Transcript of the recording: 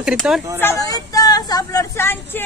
Suscriptor. Saluditos a Flor Sánchez.